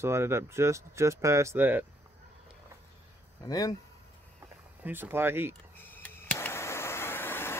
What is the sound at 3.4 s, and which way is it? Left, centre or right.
Speech, centre.